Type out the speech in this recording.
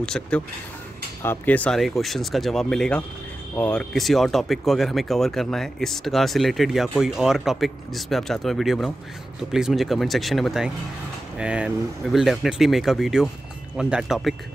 पूछ सकते हो, आपके सारे क्वेश्चंस का जवाब मिलेगा। और किसी और टॉपिक को अगर हमें कवर करना है इस कार से रिलेटेड या कोई और टॉपिक जिस पे आप चाहते हो मैं वीडियो बनाऊँ, तो प्लीज़ मुझे कमेंट सेक्शन में बताएं and we will definitely make a video on that topic.